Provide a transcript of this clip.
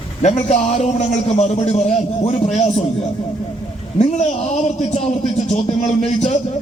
ഞങ്ങൾക്ക് ആരോപണങ്ങൾക്ക് മറുപടി പറയാൻ ഒരു പ്രയാസമില്ല. നിങ്ങൾ ആവർത്തിച്ച് ആവർത്തിച്ച് ചോദ്യങ്ങൾ ഉന്നയിച്ച്.